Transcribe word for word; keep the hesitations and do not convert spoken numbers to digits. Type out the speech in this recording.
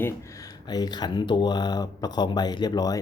ไอ้ขันตัวประคองใบเรียบร้อย